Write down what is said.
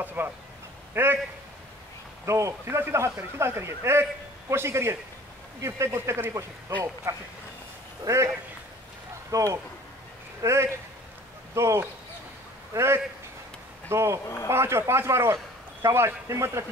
10 बार। 1 2, सीधा सीधा हाथ करिए, सीधा हाथ करिए। 1, कोशिश करिए, गिरते गिरते करिए कोशिश। 2, ऐसे। 1 2 1 2 1 2, 5 और 5 बार और। शाबाश, हिम्मत रखिए।